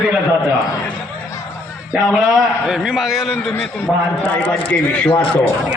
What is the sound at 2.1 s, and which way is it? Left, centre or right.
A man's voice, centre.